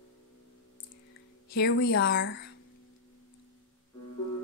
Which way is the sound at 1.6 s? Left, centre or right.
Left.